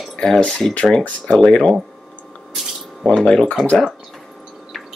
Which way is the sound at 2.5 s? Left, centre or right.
Centre.